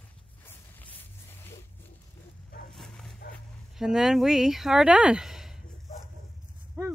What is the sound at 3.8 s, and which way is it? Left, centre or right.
Speech, centre.